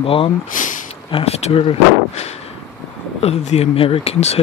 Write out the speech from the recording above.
Bomb after the Americans had.